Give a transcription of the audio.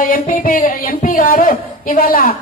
MP గారు ఇవాళ.